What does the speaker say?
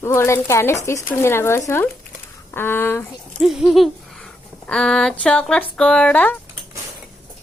బోల్డెన్ candies తీసుకుంది నా కోసం. చాక్లెట్స్ కూడా.